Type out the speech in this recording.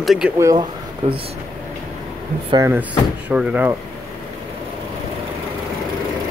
Think it will, because the fan is shorted out.